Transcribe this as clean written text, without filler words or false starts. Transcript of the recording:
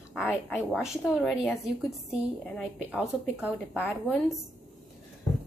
I washed it already, as you could see, and I also pick out the bad ones.